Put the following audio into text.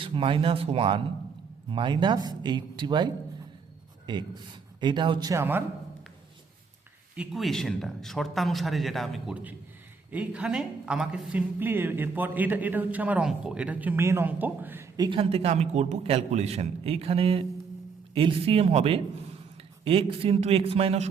Minus one minus 80 by x. এইটা হচ্ছে আমার ইকুয়েশনটা, শর্তানুসারে যেটা আমি করছি। এইখানে আমাকে সিম্পলি এরপর এটা হচ্ছে আমার অঙ্ক, এটা হচ্ছে মেন অঙ্ক। এইখান থেকে আমি করব ক্যালকুলেশন। এইখানে এলসিএম হবে x into x minus.